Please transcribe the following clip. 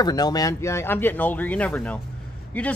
Never know, man. Yeah, I'm getting older. You never know. You just